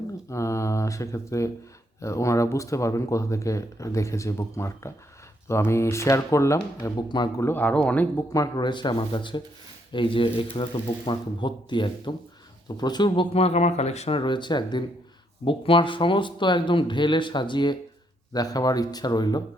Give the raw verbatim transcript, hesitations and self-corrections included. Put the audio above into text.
সেক্ষেত্রে ওনারা বুঝতে পারবেন কোথা থেকে দেখেছে বুকমার্কটা। তো আমি শেয়ার করলাম বুকমার্কগুলো। আরও অনেক বুকমার্ক রয়েছে আমার কাছে। এই যে এখানে তো বুকমার্ক ভর্তি একদম। তো প্রচুর বুকমার্ক আমার কালেকশানে রয়েছে। একদিন বুকমার্ক সমস্ত একদম ঢেলে সাজিয়ে দেখাবার ইচ্ছা রইল।